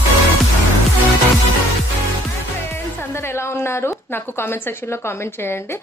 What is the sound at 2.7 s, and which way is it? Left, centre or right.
A woman's voice, left.